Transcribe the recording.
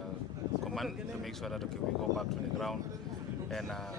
Command to make sure that, okay, we go back to the ground and.